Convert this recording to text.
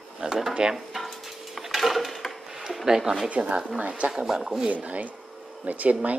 Là rất kém. Đây còn cái trường hợp này chắc các bạn cũng nhìn thấy là trên máy.